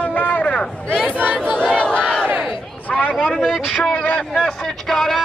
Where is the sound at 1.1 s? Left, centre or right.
Right.